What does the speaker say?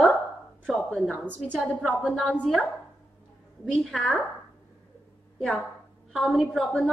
Proper nouns. Which are the proper nouns here? We have, yeah, how many proper nouns?